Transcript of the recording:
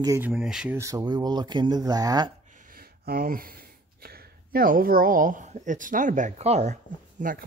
Engagement issue, so we will look into that. Yeah, overall, it's not a bad car. I'm not